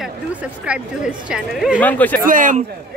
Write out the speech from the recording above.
Do subscribe to his channel. ইমান কৈছে। Swam.